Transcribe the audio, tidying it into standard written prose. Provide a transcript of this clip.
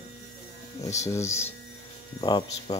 This is Bob's spot.